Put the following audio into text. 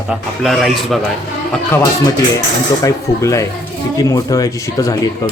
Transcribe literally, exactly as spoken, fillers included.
आता आपला राईस बघा, अख्खा बासमती आहे आणि तो काही फुगला आहे. किती मोठं याची शीतं झाली आहेत.